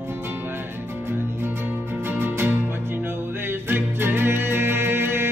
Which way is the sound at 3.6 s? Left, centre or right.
Right.